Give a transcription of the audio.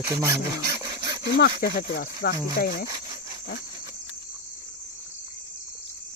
ते मागं. ही मागच्यासाठी वास, बाकी काही नाही. हा.